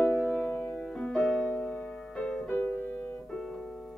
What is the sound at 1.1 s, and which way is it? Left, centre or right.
Music, centre.